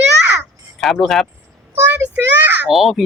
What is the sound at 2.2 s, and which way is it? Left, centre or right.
Speech, right.